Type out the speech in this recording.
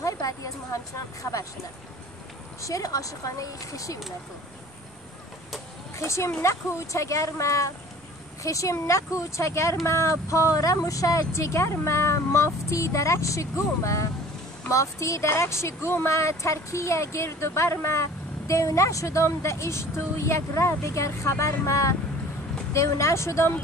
های بعدی از ما همچنان خبر شدن. شعر عاشقانه خشیم نکو. خشیم نکو چگرمه، خشیم نکو چگرمه، پاره مشه جگرمه، مافتی درکش گومه، مافتی درکش گومه، ترکیه گرد و برمه، دیونه شدم ده عشق تو یک ره بگر خبرمه، دیونه شدم.